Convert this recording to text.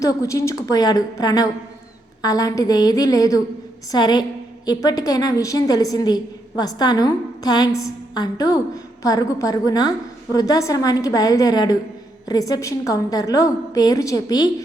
కుచించుకుపోయాడు ప్రణవ్. అలాంటిదేదీ లేదు. సరే, ఇప్పటికైనా విషయం తెలిసింది, వస్తాను, thanks అంటూ పరుగు పరుగున వృద్ధాశ్రమానికి బయలుదేరాడు. రిసెప్షన్ కౌంటర్లో పేరు చెప్పి.